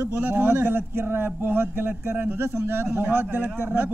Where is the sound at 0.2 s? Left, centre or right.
Right.